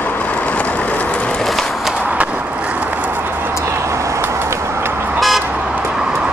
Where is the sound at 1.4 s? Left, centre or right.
Centre.